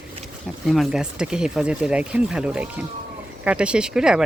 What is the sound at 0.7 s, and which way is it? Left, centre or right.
Speech, centre.